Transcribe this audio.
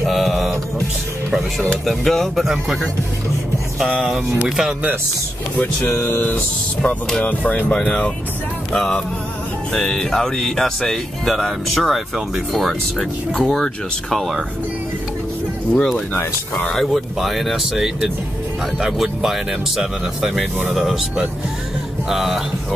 Oops, probably should have let them go, but I'm quicker. We found this, which is probably on frame by now. A Audi S8 that I'm sure I filmed before. It's a gorgeous color. Really nice car. I wouldn't buy an S8. I wouldn't buy an M7 if they made one of those, but